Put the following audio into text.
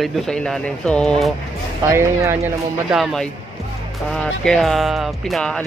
Doon sa ilalim. So, ayaw nga niya naman madamay. At kaya pinaalis.